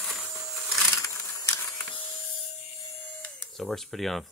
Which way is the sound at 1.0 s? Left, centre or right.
Left.